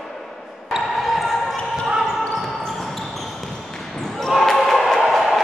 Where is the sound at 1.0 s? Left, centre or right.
Centre.